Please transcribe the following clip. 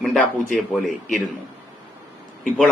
മിണ്ടാപ്പൂച്ചയെ പോലെ ഇരുന്നു. ഇപ്പോൾ